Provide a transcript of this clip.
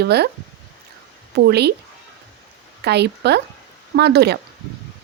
പുളി, കയ്പ്, മധുരം.